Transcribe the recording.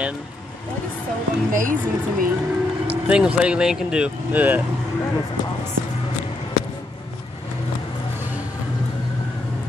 That is so amazing to me. Things Legoland can do. Yeah. That is awesome.